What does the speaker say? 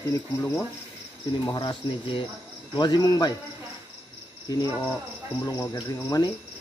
Chini Khumulwngo chini Maharaj ni je luajimung bai tini o Khumulwngo gathering wngmani.